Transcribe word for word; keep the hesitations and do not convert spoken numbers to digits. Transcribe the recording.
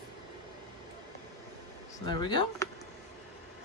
So there we go.